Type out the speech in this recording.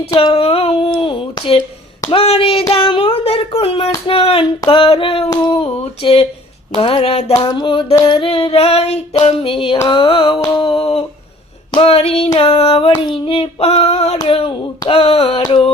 જવું છે, મારે દામોદર કુંડમાં સ્નાન કરવું છે. મારા દામોદર રાય તમે આવો, મારી નાવડીને પાર ઉતારો.